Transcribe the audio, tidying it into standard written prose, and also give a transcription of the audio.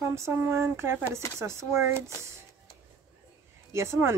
From someone. Clarify the Six of Swords. Yeah, someone